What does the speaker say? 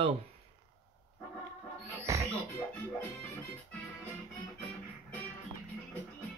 Go.